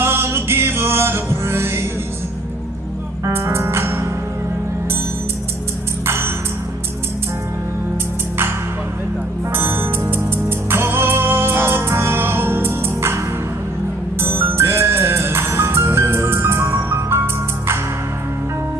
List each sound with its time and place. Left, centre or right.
0.0 s music: right
3.3 s music: right
6.0 s ping: right
9.5 s music: right
14.2 s music: right